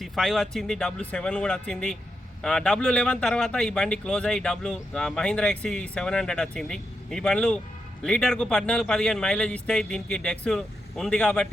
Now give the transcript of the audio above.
5 వచ్చింది, W7 కూడా వచ్చింది. W11 తర్వాత ఈ బండి క్లోజ్ అయ్యి మహీంద్రా XUV 700 వచ్చింది. ఈ బండ్లు లీటర్కు 14-15 మైలేజ్ ఇస్తాయి. దీనికి డెక్స్ ఉంది కాబట్టి.